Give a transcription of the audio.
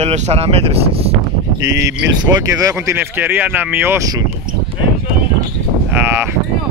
Τέλος της αναμέτρησης. Οι Μιλφουόκι εδώ έχουν την ευκαιρία να μειώσουν.